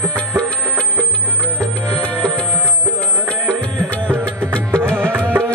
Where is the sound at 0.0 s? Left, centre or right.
Left.